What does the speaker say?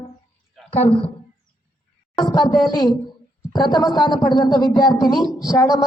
ಕಾರವಾರ. ಸ್ಪರ್ಧೆಯಲ್ಲಿ ಪ್ರಥಮ ಸ್ಥಾನ ಪಡೆದಂತ ವಿದ್ಯಾರ್ಥಿನಿ ಶರಣಮ್ಮ.